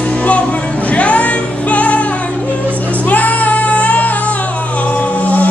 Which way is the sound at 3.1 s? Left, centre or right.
Left.